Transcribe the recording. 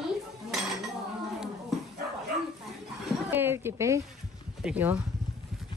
Chị bé. Yo.